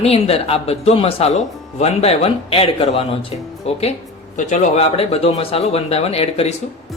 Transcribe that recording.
આની અંદર આ બધો મસાલો one by one add કરવાનો છે. ઓકે, તો ચલો, હવે આપણે બધો મસાલો one by one add કરીશું.